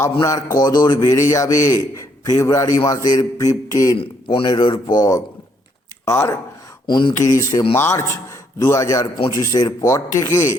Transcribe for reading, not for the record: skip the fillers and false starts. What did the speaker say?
আপনার কদর বেড়ে যাবে ফেব্রুয়ারি মাসের 15-র পর। আর 29শে মার্চ 2025-এর পর থেকে।